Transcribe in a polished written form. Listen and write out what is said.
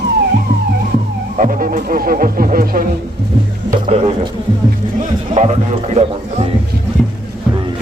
আমাদের মধ্যে এসে উপস্থিত হয়েছেন সরকারের মাননীয় ক্রীড়ামন্ত্রী শ্রী।